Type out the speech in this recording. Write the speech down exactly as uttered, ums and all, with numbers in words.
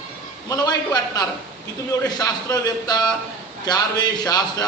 मला वाईट वाटणार की तुम्ही एवढे शास्त्र वेत्ता, चार वेद शास्त्र.